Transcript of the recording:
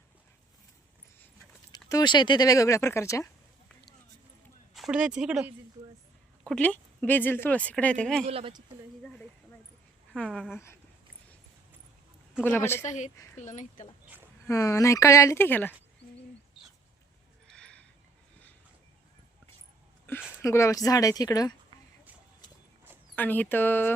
तुळशी आहेत ते वेगवेगळ्या प्रकारच्या. कुठे जायचं इकडं? कुठली बेजिल तुळस इकडे येते काय? गुलाबाची फुलं ही झाडं आहेत पण. हां, गुलाबाची. झाडच आहेत, फुलं नाहीत त्याला. हां, नाही, कळी आली ते घ्यायला. गुलाबाची झाड आहेत इकडं आणि इथं.